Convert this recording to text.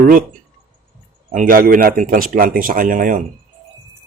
Root ang gagawin natin transplanting sa kanya ngayon.